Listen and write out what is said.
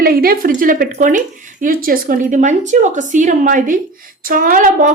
ఇదే ఫ్రిడ్జ్లో పెట్టుకొని యూజ్ చేసుకోండి. ఇది మంచి ఒక సీరమ్మా, ఇది చాలా.